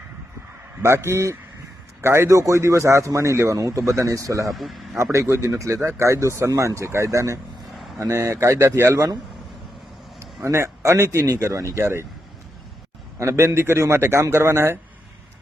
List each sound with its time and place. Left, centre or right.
0.8 s a man's voice: right
4.5 s a man's voice: centre
5.1 s a man's voice: right
10.2 s a man's voice: right
13.1 s a man's voice: right